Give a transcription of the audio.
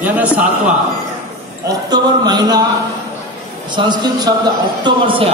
यानी सातवां। अक्टूबर महीना संस्कृत शब्द अक्टूबर से।